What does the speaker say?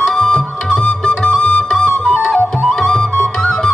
(no speech)